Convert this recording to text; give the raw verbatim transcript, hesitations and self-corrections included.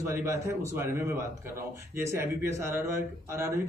वाली बात है, उस बारे में मैं बात कर रहा हूँ। जैसे I B P S R R R R.